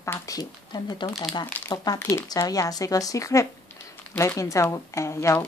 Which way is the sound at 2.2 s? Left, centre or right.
Left.